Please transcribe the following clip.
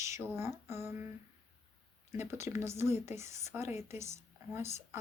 Що не потрібно злитись, сваритись, ось.